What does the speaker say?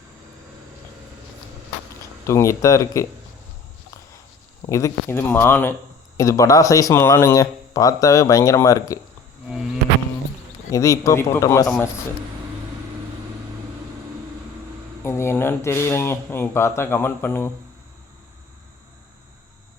தூங்கிட்டு தான் இருக்குது. இது மானு. இது படா சைஸ் மானுங்க. பார்த்தாவே பயங்கரமாக இருக்குது. இது இப்போ போட்ட. இது என்னன்னு தெரியலைங்க. நீங்கள் பார்த்தா கமெண்ட் பண்ணுங்கள்.